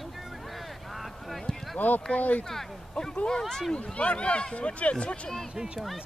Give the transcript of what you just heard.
Well played. Oh, go on, Switch it, switch it.